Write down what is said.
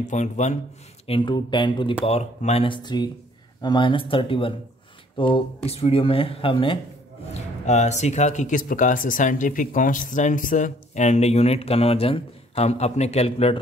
9.1 into 10 to the power -3 -31। तो इस video में हमने सीखा कि किस प्रकार से scientific constants and unit conversion हम अपने कैलकुलेटर।